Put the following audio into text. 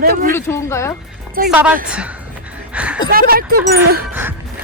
Blue 좋은가요? 사발트. 사발트 blue.